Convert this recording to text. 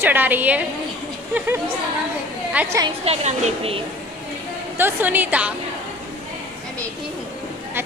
चढ़ा रही है। अच्छा, इंस्टाग्राम देख रही है। तो सुनीता, मैं बैठी हूँ।